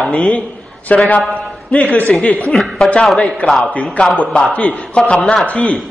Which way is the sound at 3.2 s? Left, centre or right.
Left.